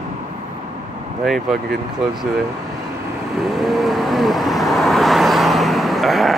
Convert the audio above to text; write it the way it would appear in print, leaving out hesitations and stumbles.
I ain't fucking getting close to that. Ah.